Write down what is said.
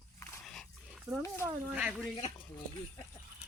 เราไม่ได้น้อย ได้ผู้นี้ก็ได้